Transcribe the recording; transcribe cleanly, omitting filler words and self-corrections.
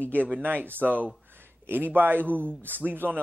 Given night. So anybody who sleeps on the